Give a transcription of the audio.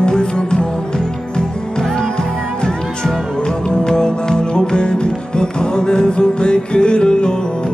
Away from home. Travel around the world now, little baby, but I'll never make it alone.